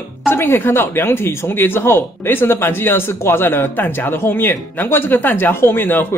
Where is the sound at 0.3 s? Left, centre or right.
Left.